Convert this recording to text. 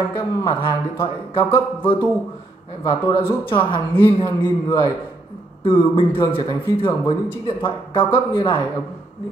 Các mặt hàng điện thoại cao cấp Vertu, và tôi đã giúp cho hàng nghìn hàng nghìn người từ bình thường trở thành phi thường với những chiếc điện thoại cao cấp như này.